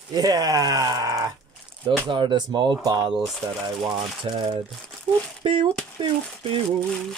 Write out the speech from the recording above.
Yeah! Those are the small bottles that I wanted. Whoopie, whoopie, whoopie, woo.